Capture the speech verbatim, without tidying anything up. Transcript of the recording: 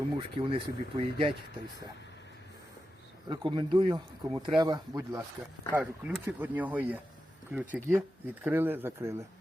Мушки вони собі поїдять, та й все. Рекомендую, кому треба, будь ласка. Кажу, ключик від нього є. Ключик є, відкрили, закрили.